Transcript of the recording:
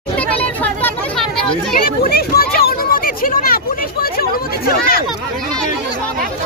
Police বলছে অনুমতি ছিল না, পুলিশ বলছে অনুমতি ছিল না।